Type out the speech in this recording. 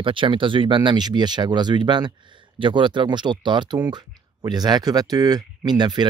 Semmit az ügyben, nem is bírságol az ügyben. Gyakorlatilag most ott tartunk, hogy az elkövető mindenféle